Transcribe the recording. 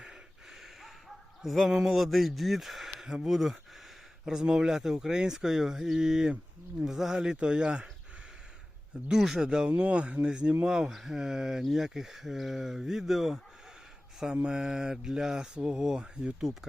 З вами молодий дід, буду розмовляти українською, і взагалі-то я дуже давно не знімав ніяких відео саме для свого YouTube.